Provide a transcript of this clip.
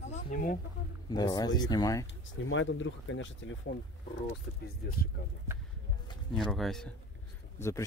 Сниму. Давай, снимай. Снимает Андрюха, конечно, телефон просто пиздец шикарный. Не ругайся.